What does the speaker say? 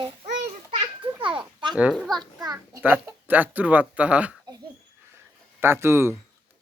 তাতুর বাত্তা, Tatu.